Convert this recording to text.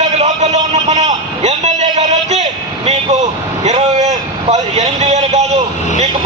లోకల్లో ఉన్న మన ఎమ్మెల్యే గారు వచ్చి మీకు 8,000 కాదు, మీకు.